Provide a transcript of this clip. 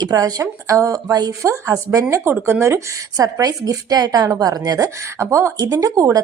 ഇപ്രാവശ്യം വൈഫ് ഹസ്ബൻഡിന് കൊടുക്കുന്നൊരു സർപ്രൈസ് ഗിഫ്റ്റായിട്ടാണ് പറഞ്ഞത്. അപ്പോൾ ഇതിന്റെ കൂടെ